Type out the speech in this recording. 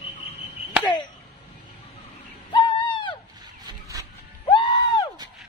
Hindi!